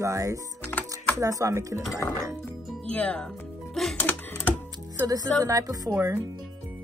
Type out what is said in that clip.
Guys. So that's why I'm making this idea. Yeah. So this is the night before.